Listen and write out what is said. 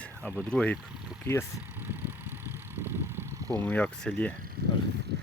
Або другий покіс. Кому як в селі.